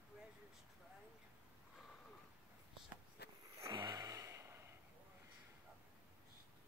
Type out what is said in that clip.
Presence trying to prove something.